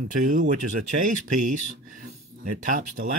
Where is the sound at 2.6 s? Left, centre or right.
Right.